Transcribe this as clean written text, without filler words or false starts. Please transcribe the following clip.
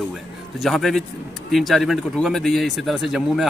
हुए हैं। तो जहाँ पे भी 3-4 इवेंट कठुआ में दिए हैं, इसी तरह से जम्मू में।